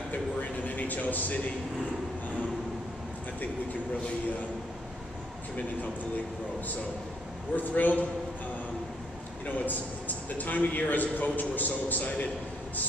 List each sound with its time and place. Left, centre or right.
0.1 s a sound: left
7.5 s a man's voice: left
9.7 s a man's voice: left